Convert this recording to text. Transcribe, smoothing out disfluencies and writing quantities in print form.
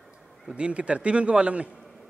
तो दीन की तरतीब उनको मालूम नहीं।